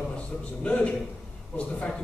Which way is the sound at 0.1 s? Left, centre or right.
Centre.